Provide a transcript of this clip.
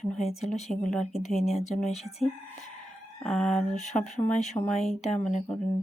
হয়েছিল সেগুলো আর কি ধুয়ে নেওয়ার জন্য এসেছি। আর সব সময় সময়টা মনে করুন।